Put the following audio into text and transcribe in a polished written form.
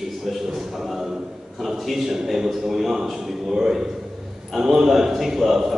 Specialists to come out and kind of teach them, hey, what's going on? It should be worried. And one guy in particular I